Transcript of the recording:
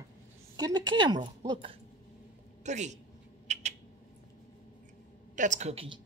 Get in the camera. Look. Cookie. That's Cookie.